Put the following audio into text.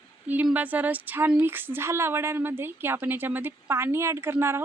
लिंबाचा रस छान मिक्स झाला वड्यांमध्ये की आपण याच्यामध्ये पाणी ॲड करणार आहोत.